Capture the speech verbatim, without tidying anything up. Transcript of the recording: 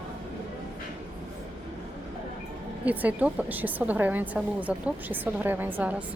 І цей топ шістсот гривень. Ця блуза топ шістсот гривень зараз.